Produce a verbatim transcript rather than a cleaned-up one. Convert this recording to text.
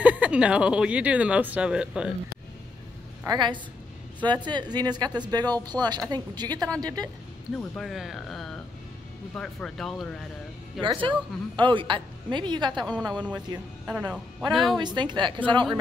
No, you do the most of it, but. Mm. All right, guys. So that's it. Zena's got this big old plush. I think, did you get that on Dibdit? No, we bought it at, uh, we bought it for a dollar at a yard, yard sale? sale? Mm-hmm. Oh, I, maybe you got that one when I went with you. I don't know. Why do no, I always think that? Because no, I don't remember.